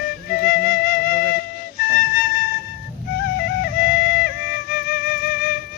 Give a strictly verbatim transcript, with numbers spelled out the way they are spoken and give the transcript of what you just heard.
ये देखने हम लोग।